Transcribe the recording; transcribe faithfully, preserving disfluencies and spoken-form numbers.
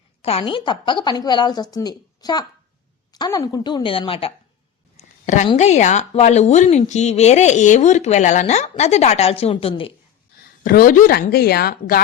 కానీ తప్పక పనికి వెళ్లాల్సి వస్తుంది, చా అని అనుకుంటూ ఉండేదన్నమాట. రంగయ్య వాళ్ళ ఊరి నుంచి వేరే ఏ ఊరికి వెళ్ళాలన్నా నది దాటాల్సి ఉంటుంది. రోజు రంగయ్య.